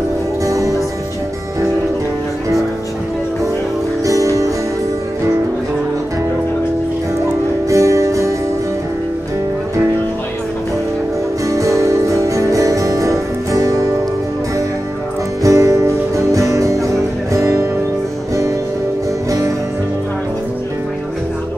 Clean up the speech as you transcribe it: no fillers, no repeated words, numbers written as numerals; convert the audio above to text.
(no speech)